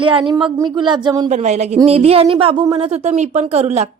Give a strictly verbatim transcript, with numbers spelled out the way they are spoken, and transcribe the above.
आणि मग मी गुलाबजामुन बनवायला घेतली. निधी आणि बाबू म्हणत होतं, मी पण करू लागतो.